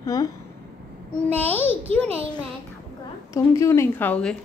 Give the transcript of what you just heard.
हाँ? नहीं, क्यों नहीं मैं खाऊंगा? तुम क्यों नहीं खाओगे?